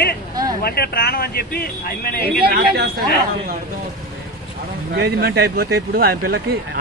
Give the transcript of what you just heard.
నువ్వంటే ప్రాణం అని చెప్పి ఎంగేజ్మెంట్ అయిపోతే ఇప్పుడు ఆ పిల్లకి.